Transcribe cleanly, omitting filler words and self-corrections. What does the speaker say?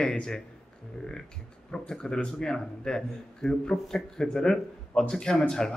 이제 이렇게 proptech들을 소개해 놨는데 그 proptech들을 어떻게 하면 잘